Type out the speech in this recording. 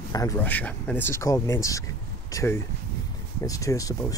And Russia. And this is called Minsk II. Minsk II is supposed